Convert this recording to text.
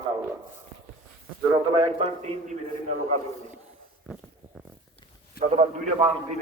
অথবা এক বাঁশ টিন দিবেন এরকম লোক আছে, অথবা দুইটা বাঁশ দিবেন।